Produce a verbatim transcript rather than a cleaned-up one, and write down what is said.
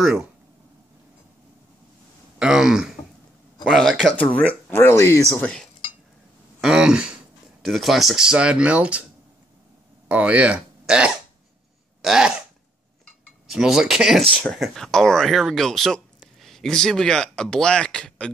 Through. Um, wow, that cut through re- really easily. Um, did the classic side melt? Oh, yeah. Ah! Ah! Smells like cancer. Alright, here we go. So, you can see we got a black, a